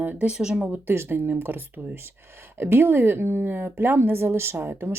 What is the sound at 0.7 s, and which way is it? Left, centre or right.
A woman's voice, right.